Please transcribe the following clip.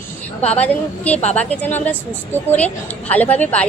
বাবাকে যেন আমরা সুস্থ করে ভালোভাবে বাড়ি।